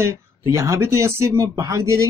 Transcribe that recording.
है, तो यहाँ भी तो s से भाग दिया जाएगा।